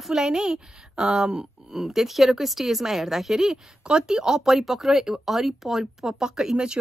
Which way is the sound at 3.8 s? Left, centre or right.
Centre.